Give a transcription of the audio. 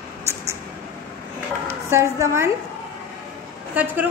Search the one, search करो।